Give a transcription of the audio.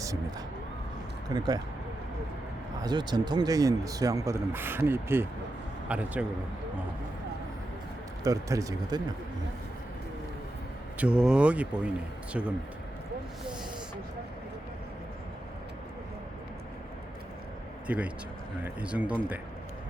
있습니다. 그러니까 아주 전통적인 수양버들은 많이 잎이 아래쪽으로 떨어뜨려지거든요. 저기 보이네요. 저겁니다. 이거 있죠. 이 정도인데.